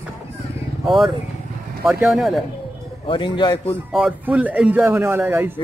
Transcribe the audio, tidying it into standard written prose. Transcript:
और क्या होने वाला है? और एंजॉय फुल, और फुल एंजॉय होने वाला है गाइस।